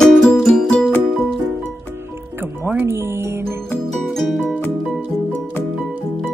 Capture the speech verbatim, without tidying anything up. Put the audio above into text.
Good morning.